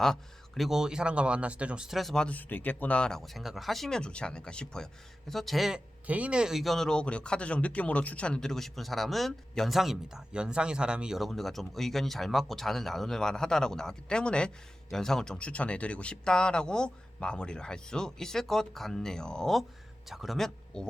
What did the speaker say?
그리고 이 사람과 만났을 때 좀 스트레스 받을 수도 있겠구나 라고 생각을 하시면 좋지 않을까 싶어요. 그래서 제 개인의 의견으로 그리고 카드적 느낌으로 추천해드리고 싶은 사람은 연상입니다. 연상의 사람이 여러분들과 좀 의견이 잘 맞고 잔을 나눌 만하다라고 나왔기 때문에 연상을 좀 추천해드리고 싶다라고 마무리를 할 수 있을 것 같네요. 자, 그러면 5번.